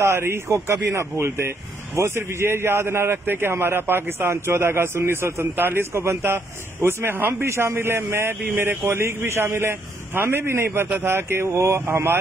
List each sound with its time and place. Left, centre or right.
0.0 s a man's voice: right